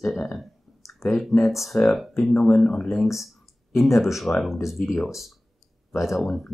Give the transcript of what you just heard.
Weltnetzverbindungen und Links in der Beschreibung des Videos, weiter unten.